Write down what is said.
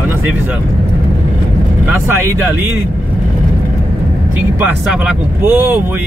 Na revisão. Na saída ali, tinha que passar, falar com o povo.